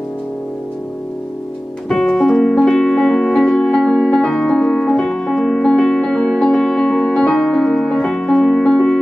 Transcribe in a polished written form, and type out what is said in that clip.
(no speech)